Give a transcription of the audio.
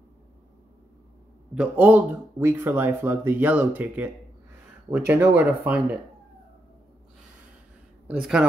The old Week for Lifeloc, the yellow ticket, which I know where to find it. And it's kind of